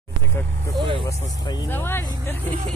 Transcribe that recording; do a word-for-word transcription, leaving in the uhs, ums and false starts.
Как, какое у вас настроение? Давай.